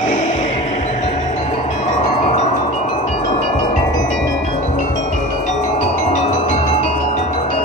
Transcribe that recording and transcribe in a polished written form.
(no speech)